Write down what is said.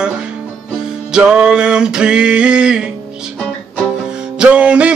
Darling, please don't leave.